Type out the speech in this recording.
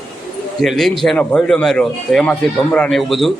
જે લિંગ છે એનો ભયડો માર્યો તો એમાંથી ભમરાને એવું બધું.